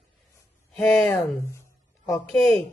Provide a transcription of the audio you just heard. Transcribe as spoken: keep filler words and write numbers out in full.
Hen, ok?